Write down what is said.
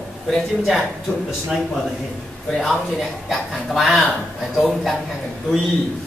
ព្រះជាម្ចាស់ Took the snake by the head. ព្រះអង្គជាអ្នកកាប់ខាងក្បាលហើយកូនកាន់ខាងកន្ទុយ។